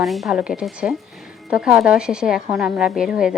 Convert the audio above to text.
অনেক ভালো কেটেছে। তো খাওয়া দাওয়া শেষে এখন আমরা বের হয়ে।